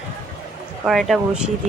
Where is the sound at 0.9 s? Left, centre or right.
Centre.